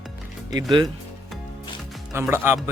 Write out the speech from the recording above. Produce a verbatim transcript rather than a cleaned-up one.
ഇത് നമ്മുടെ അബ.